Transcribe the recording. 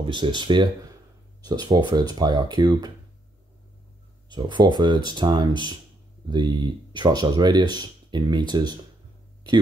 Obviously a sphere, so that's 4/3 pi r cubed. So 4/3 times the Schwarzschild's radius in meters,